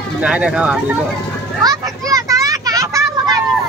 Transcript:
ନାଇଁ ଦେଖା আমি।